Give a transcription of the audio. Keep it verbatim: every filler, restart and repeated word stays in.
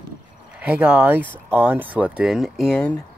Hey guys, I'm Swifton, and